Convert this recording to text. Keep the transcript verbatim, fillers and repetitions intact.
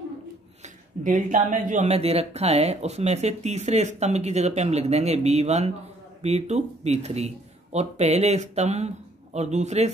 Delta में जो हमें दे रखा है उसमें से तीसरे स्तंभ की जगह पे हम लिख देंगे B one B two B three, और पहले स्तंभ और दूसरे।